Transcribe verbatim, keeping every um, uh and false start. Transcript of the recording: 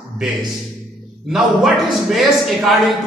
Base. Now what is base according to